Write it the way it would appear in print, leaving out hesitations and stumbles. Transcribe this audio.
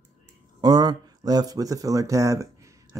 Or left with the filler tab.